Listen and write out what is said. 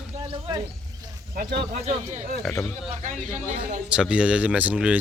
Atom 26,000 যে মেশিনগুলি।